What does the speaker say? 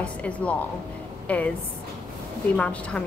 As long as the amount of time.